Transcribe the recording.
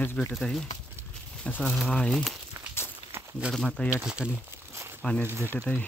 भेटत आहे. असा हा आहे गडमाथा, या ठिकाणी पाण्यास भेटत आहे.